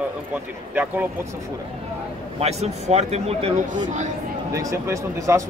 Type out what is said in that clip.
În continuu. De acolo pot să fure. Mai sunt foarte multe lucruri. De exemplu, este un dezastru.